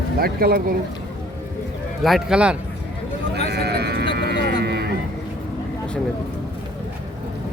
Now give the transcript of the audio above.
Light colour গরু। Light colour. আসেন এদিকে।